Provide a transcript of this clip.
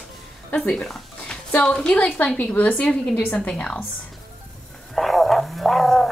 Let's leave it on. So he likes playing peekaboo. Let's see if he can do something else.